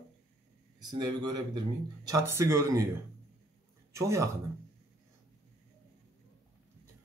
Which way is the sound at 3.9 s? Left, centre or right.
Centre.